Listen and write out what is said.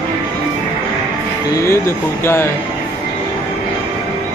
ये देखो क्या है।